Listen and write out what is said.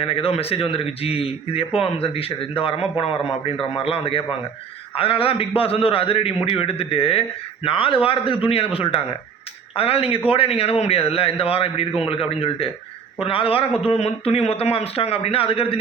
எனக்கு ஏதோ மெசேஜ் வந்திருக்கு ஜி, இது எப்போ வந்த டிஷர்ட், இந்த வாரமாக போன வாரமா அப்படின்ற மாதிரிலாம் வந்து கேட்பாங்க. அதனால தான் பிக் பாஸ் வந்து ஒரு அதிரடி முடிவு எடுத்துட்டு 4 வாரத்துக்கு துணி அனுப்ப சொல்லிட்டாங்க. அதனால் நீங்கள் கோடே நீங்கள் அனுப்ப முடியாதுல்ல, இந்த வாரம் இப்படி இருக்குது உங்களுக்கு அப்படின்னு சொல்லிட்டு ஒரு 4 வாரம் துணி மொத்தமாக அனுப்பிச்சிட்டாங்க அப்படின்னா அதுக்கடுத்து.